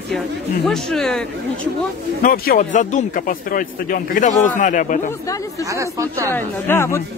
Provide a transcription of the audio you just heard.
Больше ничего. Ну вообще вот задумка построить стадион, когда вы узнали об этом? Мы узнали совершенно случайно. Да, вот.